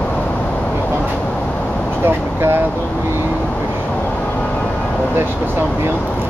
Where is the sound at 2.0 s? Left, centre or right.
Right.